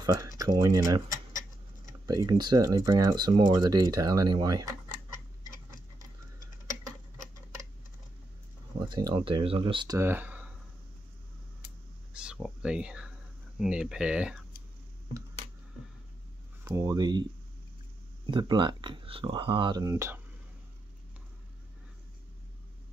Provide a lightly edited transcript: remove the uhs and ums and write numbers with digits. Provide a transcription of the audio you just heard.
A coin, you know. But you can certainly bring out some more of the detail anyway. What I think I'll do is I'll just swap the nib here for the black sort of hardened.